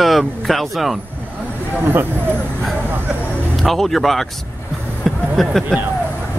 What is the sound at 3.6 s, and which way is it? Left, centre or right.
Speech, centre.